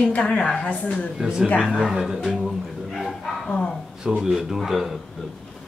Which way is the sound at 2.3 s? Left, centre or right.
Centre.